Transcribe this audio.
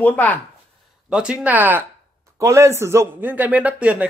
Muốn bàn đó chính là có nên sử dụng những cái main đắt tiền này.